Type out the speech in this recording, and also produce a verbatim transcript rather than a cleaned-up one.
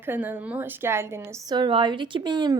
Kanalıma hoş geldiniz. Survivor iki bin yirmi.